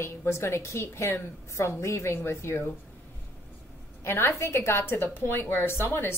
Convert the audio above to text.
Was going to keep him from leaving with you. And I think it got to the point where someone is